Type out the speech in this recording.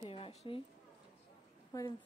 Here actually. Right in.